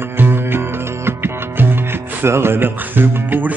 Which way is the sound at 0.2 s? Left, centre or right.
Right.